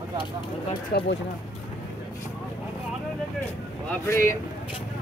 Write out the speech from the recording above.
का पूछना।